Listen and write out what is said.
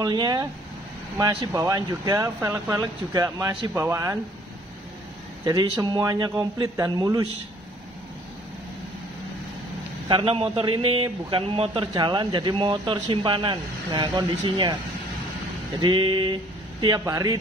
Masih bawaan juga, velg-velg juga masih bawaan. Jadi semuanya komplit dan mulus. Karena motor ini bukan motor jalan, jadi motor simpanan. Nah, kondisinya. Jadi tiap hari.